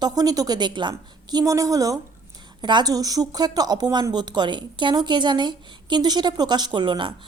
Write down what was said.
তখনই তোকে দেখলাম। কি মনে হলো? রাজু সূক্ষ্ম একটা অপমান বোধ করে, কেন কে জানে, কিন্তু সেটা প্রকাশ করলো না।